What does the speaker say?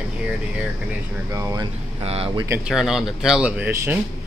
Hear the air conditioner going. We can turn on the television.